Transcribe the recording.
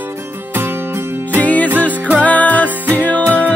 Jesus Christ, you.